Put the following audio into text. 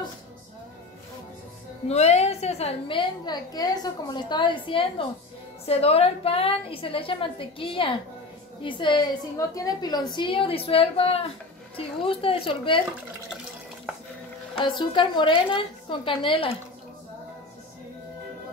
Nueces, almendra, queso, como le estaba diciendo. Se dora el pan y se le echa mantequilla. Y si no tiene piloncillo, disuelva, si gusta disolver azúcar morena con canela.